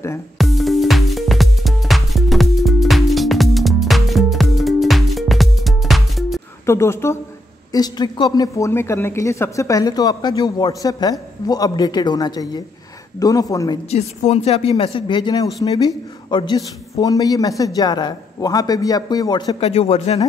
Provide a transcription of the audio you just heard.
हैं। तो दोस्तों, इस ट्रिक को अपने फ़ोन में करने के लिए सबसे पहले तो आपका जो व्हाट्सएप है वो अपडेटेड होना चाहिए दोनों फ़ोन में। जिस फ़ोन से आप ये मैसेज भेज रहे हैं उसमें भी, और जिस फ़ोन में ये मैसेज जा रहा है वहाँ पे भी आपको ये व्हाट्सएप का जो वर्जन है।